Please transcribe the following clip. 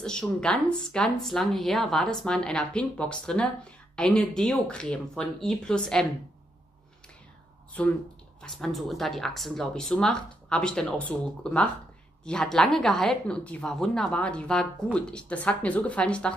Das ist schon ganz, ganz lange her, war das mal in einer Pinkbox drinne, eine Deo-Creme von I plus M. So, was man so unter die Achseln, glaube ich, so macht. Habe ich dann auch so gemacht. Die hat lange gehalten und die war wunderbar, die war gut. Das hat mir so gefallen, ich dachte,